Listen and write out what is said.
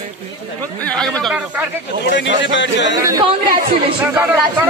Congratulations, congratulations.